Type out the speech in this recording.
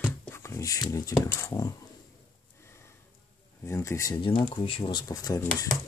Включили телефон. Винты все одинаковые, еще раз повторюсь.